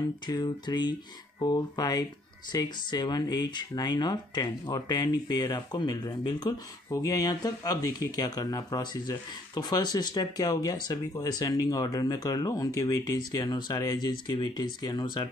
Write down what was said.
2 3 4 5 6 7 8 9 और 10, और 10 ही पेयर आपको मिल रहे हैं। बिल्कुल हो गया यहाँ तक। अब देखिए क्या करना प्रोसीजर। तो फर्स्ट स्टेप क्या हो गया, सभी को असेंडिंग ऑर्डर में कर लो, उनके वेटेज के अनुसार, एजेस के वेटेज के अनुसार।